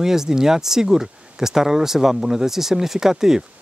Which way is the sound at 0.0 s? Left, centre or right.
Centre.